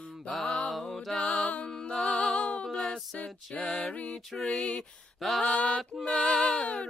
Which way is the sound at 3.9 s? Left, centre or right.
Left.